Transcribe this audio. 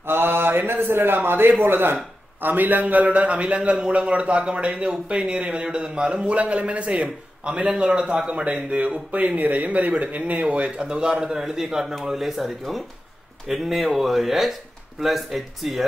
என்னது சொல்லலாம்? அதே போலதான் அமிலங்கள் மூலங்களோட தாக்கமடைந்து உப்பை நீரை வெளிவிடுவதன் மூலம் மூலங்களும் என்ன செய்யும்? அமிலங்களோட தாக்கமடைந்து உப்பை நீரையும் வெளிவிடும். NaOH அந்த உதாரணத்தை நான் எழுதி காட்டின உங்களுக்கு லேசா இருக்கும். NaOH plus HCl.